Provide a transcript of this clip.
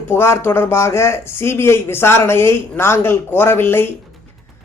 புகார் தொடர்பாக சிபிஐ விசாரணையை நாங்கள் கோரவில்லை.